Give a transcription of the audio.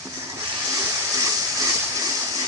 (no speech)